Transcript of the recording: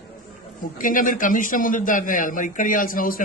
ముఖ్యంగా మీరు కమిషనర్ ముందు ధర్నా చేయాలి. మరి ఇక్కడ చేయాల్సిన అవసరం.